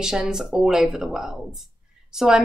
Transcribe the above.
All over the world. So I'm